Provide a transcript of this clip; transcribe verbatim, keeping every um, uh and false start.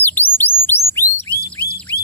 (no speech)